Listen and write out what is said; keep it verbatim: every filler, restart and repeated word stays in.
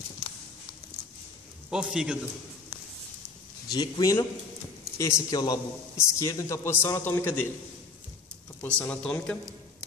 O fígado de equino, esse aqui é o lobo esquerdo, então a posição anatômica dele. A posição anatômica.